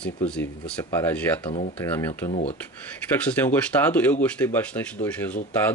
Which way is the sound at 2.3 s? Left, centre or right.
Left.